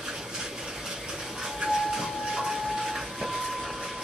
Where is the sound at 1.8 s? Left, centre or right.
Centre.